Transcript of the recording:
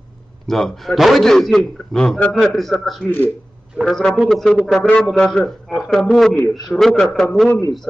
Да. Давайте. Да. Я знаю, при Саакашвили разработал целую программу даже автономии, широкой автономии.